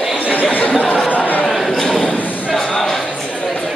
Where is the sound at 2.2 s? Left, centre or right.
Left.